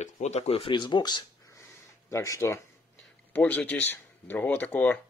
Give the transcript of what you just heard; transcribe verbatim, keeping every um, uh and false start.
Вот такой фрицбокс. Так что пользуйтесь. Другого такого.